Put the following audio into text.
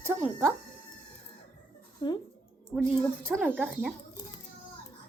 붙여놓을까? 응? 우리 이거 붙여놓을까 그냥?